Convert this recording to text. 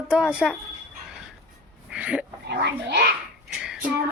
तो असा.